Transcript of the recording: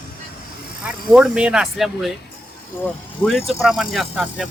हा road main असल्यामुळे, धुळीचं प्रमाण जास्त असल्यामुळे.